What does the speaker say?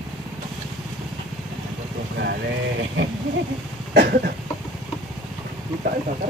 Tunggale. Kita bakar.